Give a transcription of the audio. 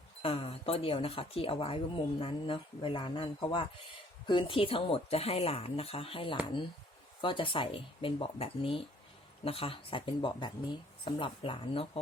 โต๊ะเดียวนะคะ ที่เอาไว้มุมนั้นเนาะเวลานั่นเพราะว่า พื้นที่ทั้งหมดจะให้หลานนะคะ ให้หลานก็จะใส่เป็นเบาะแบบนี้ นะคะ ใส่เป็นเบาะแบบนี้สำหรับหลานเนาะเพราะ